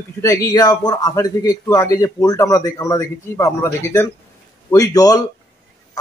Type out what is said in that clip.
কিছুটা এগিয়ে যাওয়ার পর আষাঢ়ি থেকে একটু আগে যে পোলটা আমরা দেখেছি বা আপনারা দেখেছেন, ওই জল।